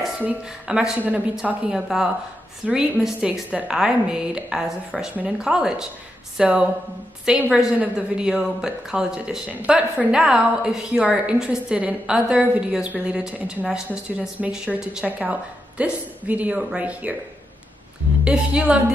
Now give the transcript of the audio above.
Next week, I'm actually going to be talking about 3 mistakes that I made as a freshman in college. So same version of the video, but college edition. But for now, if you are interested in other videos related to international students, make sure to check out this video right here. If you love